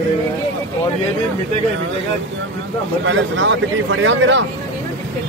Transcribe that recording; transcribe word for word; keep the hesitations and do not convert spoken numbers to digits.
और ये भी मिटेगा ही मिटेगा जितना। पहले सुना की फड़िया मेरा।